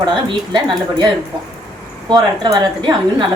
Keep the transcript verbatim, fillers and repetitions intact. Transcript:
வீட்டில் நல்லபடியாக இருப்போம். போகிற இடத்துல வர இடத்துலையும் அவங்களும் நல்ல.